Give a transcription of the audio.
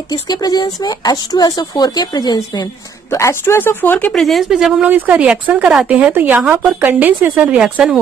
किसके प्रेजेंस में? H2SO4 के प्रेजेंस में। तो H2SO4 के प्रेजेंस में जब हम लोग इसका रिएक्शन कराते हैं तो यहाँ पर कंडेंसेशन रिएक्शन हो।